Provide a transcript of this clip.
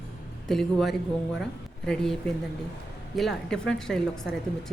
తెలుగువారి గోంగూర రెడీ అయిపోయిందండి. ఇలా డిఫరెంట్ స్టైల్లో ఒకసారి అయితే మీరు.